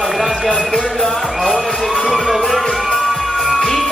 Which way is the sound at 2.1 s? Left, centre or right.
Centre.